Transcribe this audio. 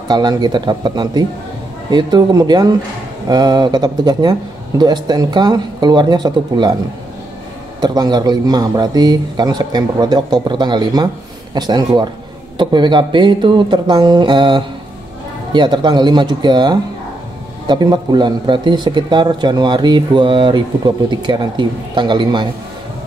Bakalan kita dapat nanti. Itu kemudian kata petugasnya untuk STNK keluarnya 1 bulan tertanggal 5, berarti karena September berarti Oktober tanggal 5 STN keluar. Untuk BPKB itu tertanggal 5 juga, tapi 4 bulan, berarti sekitar Januari 2023 nanti tanggal 5 ya.